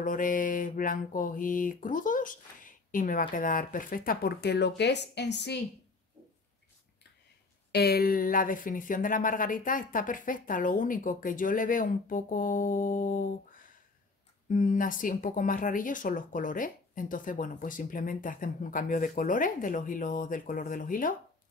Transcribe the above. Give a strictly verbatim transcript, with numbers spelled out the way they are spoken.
Colores blancos y crudos y me va a quedar perfecta, porque lo que es en sí el, la definición de la margarita está perfecta. Lo único que yo le veo un poco así, un poco más rarillo son los colores. Entonces, bueno, pues simplemente hacemos un cambio de colores, de los hilos, del color de los hilos.